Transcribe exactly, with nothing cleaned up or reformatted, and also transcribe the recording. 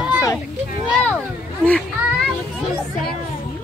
Sorry. No. I'm so sad.